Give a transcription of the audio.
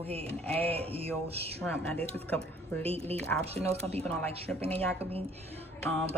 Go ahead and add your shrimp. Now this is completely optional. Some people don't like shrimp in their Yakamein, but